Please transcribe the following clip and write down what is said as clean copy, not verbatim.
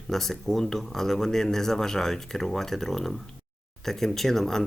на секунду, але вони не заважають керувати дроном. Таким чином,